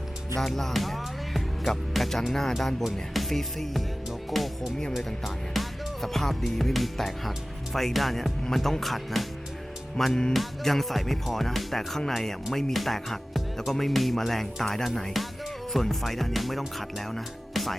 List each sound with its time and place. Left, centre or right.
0.3 s speech: centre
4.3 s music: centre
8.4 s speech: centre
10.0 s music: centre
10.3 s speech: centre